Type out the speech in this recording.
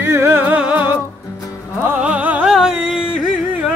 Ay.